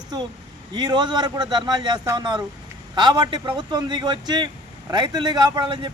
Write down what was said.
ఈ రోజు వరకు కూడా ధర్నాలు చేస్తూ ఉన్నారు. కాబట్టి ప్రభుత్వం దిగి వచ్చి రైతుల్ని కాపాడాలని చెప్పి.